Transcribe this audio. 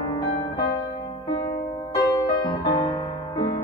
(no speech)